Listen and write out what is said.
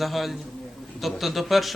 Загальні. Тобто до 1